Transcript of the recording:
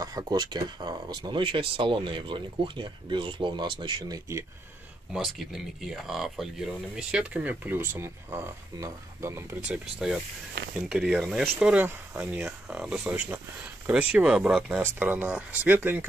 Окошки в основной части салона и в зоне кухни, безусловно, оснащены и москитными, и фольгированными сетками. Плюсом на данном прицепе стоят интерьерные шторы. Они достаточно красивые. Обратная сторона светленькая.